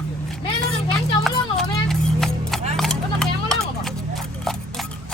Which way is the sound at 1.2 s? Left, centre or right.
Centre.